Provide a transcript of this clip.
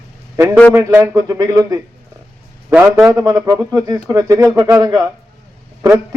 Endowment land కొంచెం మిగిలింది. దాని తర్వాత మన ప్రభుత్వం తీసుకున్న చర్యల ప్రకారంగా ప్రతి